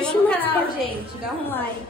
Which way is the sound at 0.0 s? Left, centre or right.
Centre.